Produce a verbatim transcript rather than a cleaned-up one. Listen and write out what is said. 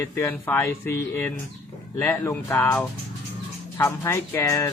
เตือนไฟ ซี เอ็น และลงกาว ทำให้แก